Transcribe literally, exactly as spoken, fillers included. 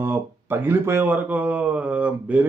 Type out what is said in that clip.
పగిలిపోయే వరకు బేరింగ్.